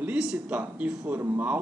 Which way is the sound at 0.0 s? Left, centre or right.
Centre.